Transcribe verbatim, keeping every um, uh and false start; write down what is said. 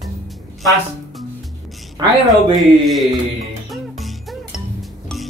Pas. Aerobik.